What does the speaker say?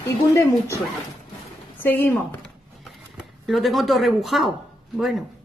Y cunde mucho. Seguimos. Lo tengo todo rebujado. Bueno.